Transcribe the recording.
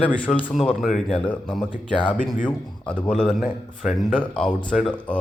Visuals എന്ന് പറഞ്ഞു കഴിഞ്ഞാൽ നമുക്ക് ക്യാബിൻ വ്യൂ, അതുപോലെ തന്നെ ഫ്രണ്ട് ഔട്ട്സൈഡ്.